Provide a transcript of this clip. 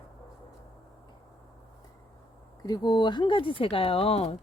그리고 한 가지 제가요.